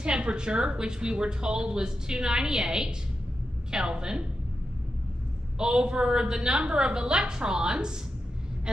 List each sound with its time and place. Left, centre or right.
0.0 s a woman's voice: right
5.6 s a woman's voice: centre